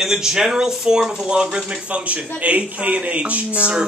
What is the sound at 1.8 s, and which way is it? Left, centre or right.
Speech, right.